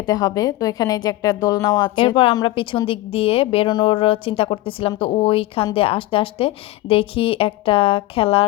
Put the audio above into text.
হবে। তো এখানে যে একটা দোলনাও আছে। এরপর আমরা পিছন দিক দিয়ে বেরোনোর চিন্তা করতেছিলাম, তো ওইখান দিয়ে আসতে আসতে দেখি একটা খেলার।